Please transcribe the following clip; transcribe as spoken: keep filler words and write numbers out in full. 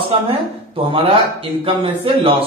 कम है तो हमारा इनकम में से लॉस।